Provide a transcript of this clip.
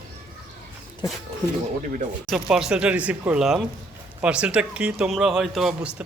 তো পার্সেলটা রিসিভ করলাম। পার্সেলটা কি তোমরা হয়তো বুঝতে।